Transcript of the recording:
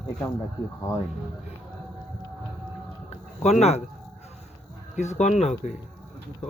এই কামটা কি হয়? কর না, কিছু কর না ওকে।